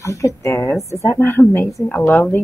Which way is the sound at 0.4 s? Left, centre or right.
Left.